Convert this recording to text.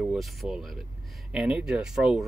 Was full of it, and it just froze.